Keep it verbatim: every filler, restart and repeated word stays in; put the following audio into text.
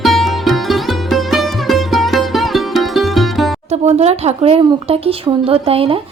তো বন্ধুরা, ঠাকুরের মুখটা কি সুন্দর, তাই না?